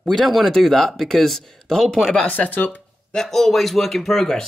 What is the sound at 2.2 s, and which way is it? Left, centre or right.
Speech, left.